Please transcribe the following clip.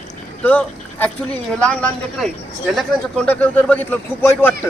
तर ॲक्च्युली हे लहान लहान लेकरं आहे, या लेकरांच्या तोंडाकडे जर बघितलं खूप वाईट वाटतं.